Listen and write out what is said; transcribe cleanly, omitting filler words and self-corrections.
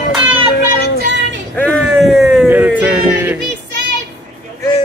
Brother Tony. Hey! Get it, Tony. You be safe.